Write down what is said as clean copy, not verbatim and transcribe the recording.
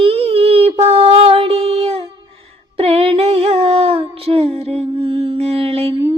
പാടിയ പ്രണയാക്ഷരങ്ങളെൻ.